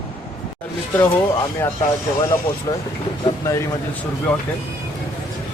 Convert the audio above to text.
तर मित्र हो, आम्ही आता जेवायला पोहोचलोय रत्नागिरीमधील सुरभी हॉटेल.